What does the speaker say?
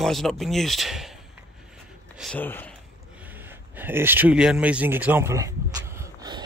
Has not been used. So it's truly an amazing example.